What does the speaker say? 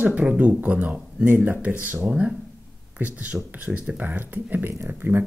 Cosa producono nella persona queste parti? Ebbene, la prima